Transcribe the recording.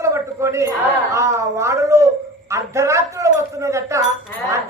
పట్టుకొని ఆ వాడలో అర్ధరాత్రులు వస్తున్నదట.